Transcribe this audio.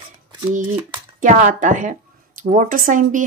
कि क्या आता है। वाटर साइन भी।